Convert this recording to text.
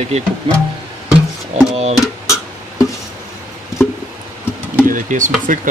देखिए कुक में, और ये देखिए इसमें फिट।